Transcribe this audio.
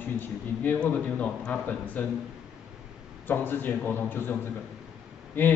讯协定，因为 Webduino 它本身装置间的沟通就是用这个，因为。